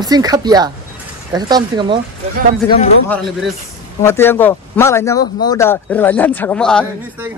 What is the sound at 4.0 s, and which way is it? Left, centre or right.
Speech, centre.